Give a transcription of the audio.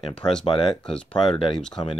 impressed by that because prior to that, he was coming